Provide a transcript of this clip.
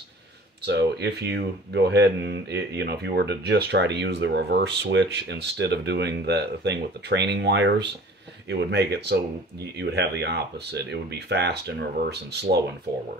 So if you go ahead and, you know, if you were to just try to use the reverse switch instead of doing the thing with the training wires, it would make it so you would have the opposite. It would be fast in reverse and slow in forward.